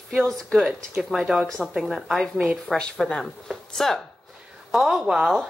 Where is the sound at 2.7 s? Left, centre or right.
Centre.